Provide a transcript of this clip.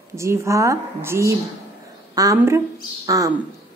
जिह्वा, जीभ, आम्र, आम।